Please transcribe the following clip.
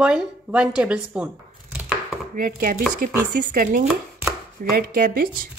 Oil 1 tablespoon। Red cabbage के pieces कर लेंगे। Red cabbage.